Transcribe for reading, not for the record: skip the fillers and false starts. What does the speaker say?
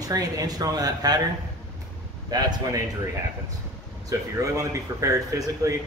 Trained and strong on that pattern, that's when injury happens. So if you really want to be prepared physically,